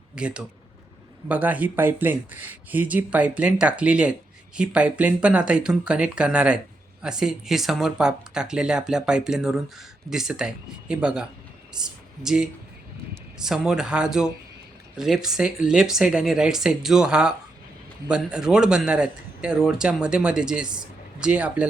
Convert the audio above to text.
घेतो. बघा, ही पाईपलाईन, ही जी पाईपलाईन टाकलेली आहे, ही पाईपलाईन पण आता इथून कनेक्ट करणार आहेत असे हे समोर टाकलेल्या आपल्या पाईपलाईनवरून दिसत आहे. हे बघा, जे समोर हा जो लेफ्ट साईड आणि राईट साईड जो हा रोड बनणार आहेत, त्या रोडच्या मध्ये मध्ये जे जे आपल्याला.